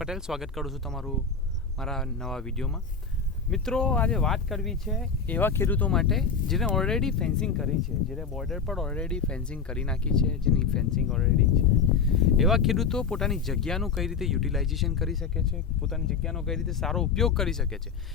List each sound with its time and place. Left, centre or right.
0.0 s speech: centre
0.9 s speech: centre
5.3 s speech: left
5.9 s speech: centre
8.6 s speech: centre
8.9 s speech: left
11.2 s speech: centre
12.9 s speech: centre
13.2 s speech: centre